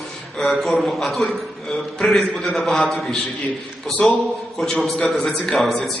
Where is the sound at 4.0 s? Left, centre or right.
Centre.